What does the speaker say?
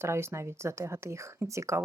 Стараюсь навіть затегати їх. Цікаво.